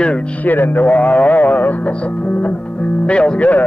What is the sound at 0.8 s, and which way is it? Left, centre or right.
A man's voice, left.